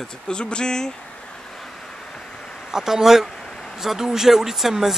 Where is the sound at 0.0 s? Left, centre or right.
Centre.